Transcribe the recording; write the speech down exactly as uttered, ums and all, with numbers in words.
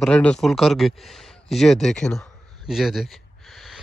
Brightness full करके ये देखें ना, ये देखें।